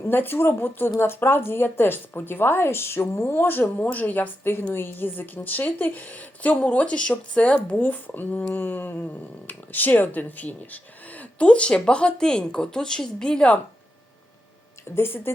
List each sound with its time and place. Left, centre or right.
0.0 s a woman's voice: left; by 13.6 s centre
14.9 s a woman's voice: left